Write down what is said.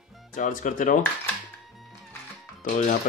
Charge करते रहो। तो यहाँ पर।